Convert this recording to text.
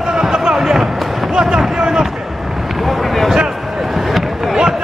Добавь левой. Вот так, левой ножкой. Сейчас. Вот.